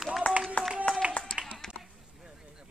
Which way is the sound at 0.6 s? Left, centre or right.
Left.